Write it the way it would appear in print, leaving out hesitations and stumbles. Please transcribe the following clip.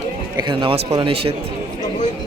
এখানে নামাজ পড়া নিষেধ।